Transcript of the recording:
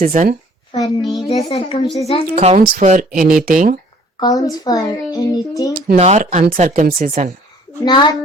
For neither circumcision counts for anything, counts for anything, nor uncircumcision. Nor.